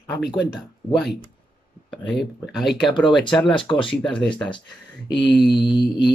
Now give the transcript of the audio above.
A mi cuenta, guay. Hay que aprovechar las cositas de estas. Y